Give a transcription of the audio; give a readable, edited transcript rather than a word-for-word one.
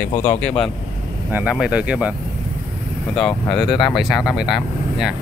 Photo kế bên, 84 kế bên photo, thứ 876 88 nha.